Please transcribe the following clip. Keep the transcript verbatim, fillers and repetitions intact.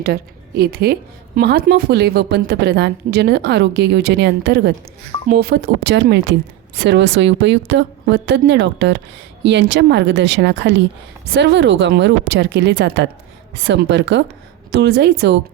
येथे महात्मा फुले व पंतप्रधान जन आरोग्य योजनेअंतर्गत मोफत उपचार मिळतील. सर्व सोयी उपयुक्त व तज्ज्ञ डॉक्टर यांच्या मार्गदर्शनाखाली सर्व रोगांवर उपचार केले जातात. संपर्क: तुळजाई चौक.